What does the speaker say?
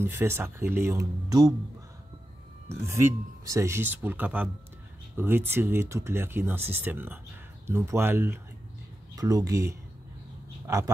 Fè sa k rele yon doub vid, se jis pou l kapab retire tout lè ki nan sistèm nan. Nou pral ploge.